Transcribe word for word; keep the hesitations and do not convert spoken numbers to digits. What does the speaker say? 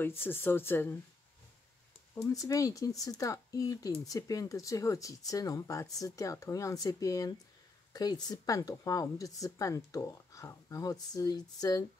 一次收针。我们这边已经织到衣领这边的最后几针，我们把它织掉。同样这边可以织半朵花，我们就织半朵，好，然后织一针。